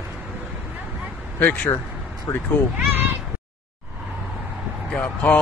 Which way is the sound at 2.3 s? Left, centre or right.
Left.